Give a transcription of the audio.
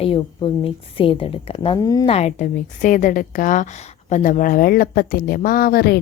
ഈ ഉപ്പ് മിക്സ് ചെയ്തെടുക്കുക, നന്നായിട്ട് മിക്സ് ചെയ്തെടുക്കുക. അപ്പം നമ്മളെ വെള്ളപ്പത്തിന്റെ മാവ് റെഡി.